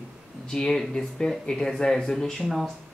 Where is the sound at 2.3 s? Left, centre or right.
Centre.